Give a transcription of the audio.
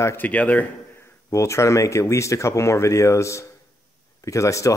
Back together. We'll try to make at least a couple more videos because I still